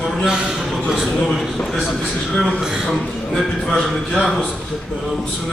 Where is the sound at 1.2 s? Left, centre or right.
Centre.